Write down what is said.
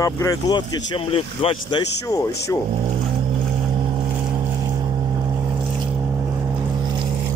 Апгрейд лодки, чем 2. Да еще.